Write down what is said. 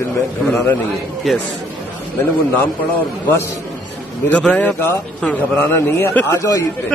में घबराना नहीं है। यस। मैंने वो नाम पढ़ा और बस मेरे घबराया? कहा कि घबराना नहीं है, आ जाओ ईद पे।